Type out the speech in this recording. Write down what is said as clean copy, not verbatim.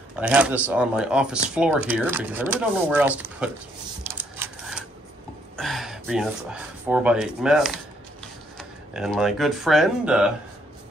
I have this on my office floor here because I really don't know where else to put it. Being it's a 4x8 map, and my good friend,